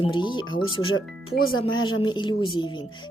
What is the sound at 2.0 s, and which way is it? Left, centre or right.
Speech, centre.